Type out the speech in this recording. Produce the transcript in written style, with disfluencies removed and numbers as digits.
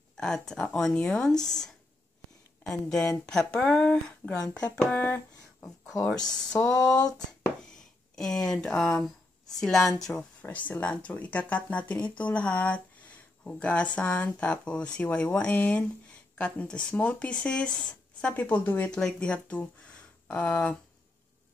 At onions, and then pepper, ground pepper, of course, salt, and cilantro, fresh cilantro. Ika-cut natin ito lahat. Hugasan, tapos hiwa-hiwain, cut into small pieces. Some people do it like they have to